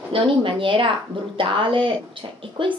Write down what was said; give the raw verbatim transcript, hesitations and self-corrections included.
non in maniera brutale. Cioè, è questo.